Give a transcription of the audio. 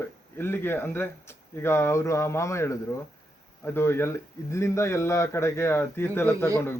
ಎಲ್ಲಿಗೆ ಅಂದ್ರೆ ಈಗ ಅವರು ಆ ಮಾಮ ಹೇಳಿದ್ರು, ಅದು ಇಲ್ಲಿಂದ ಎಲ್ಲ ಕಡೆಗೆ ಆ ತೀರ್ಥ ಎಲ್ಲ ತಗೊಂಡೋಗಿ.